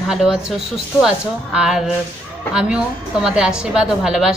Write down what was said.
ভালো আছো, সুস্থ আছো, আর আমিও তোমাদের আশীর্বাদ ও ভালোবাসা।